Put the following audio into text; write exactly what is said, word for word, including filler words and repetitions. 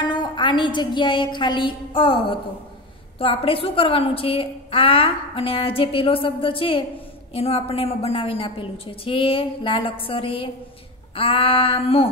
આની જગ્યાએ ખાલી અ હતો. તો આપણે શું કરવાનું છે? આ અને આ જે પેલો શબ્દ છે એનો આપણને એમાં બનાવીને આપેલું છે છે લાલ અક્ષરે આમ.